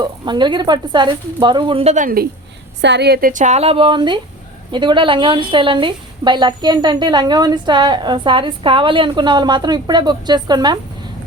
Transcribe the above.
మంగళగిరి పట్టు శారీస్ బరువు ఉండదండి. శారీ అయితే చాలా బాగుంది. ఇది కూడా లంగావని స్టైల్ అండి. బై లక్ ఏంటంటే లంగావని శారీస్ కావాలి అనుకున్న వాళ్ళు మాత్రం ఇప్పుడే బుక్ చేసుకోండి మ్యామ్.